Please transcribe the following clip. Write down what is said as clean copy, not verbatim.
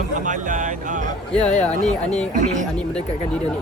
Amalan. Ya, Ani mendekatkan diri Ani.